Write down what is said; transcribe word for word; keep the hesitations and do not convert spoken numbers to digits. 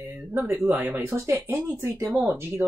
えー、なので、うは誤り。そして、えについても、ジヒド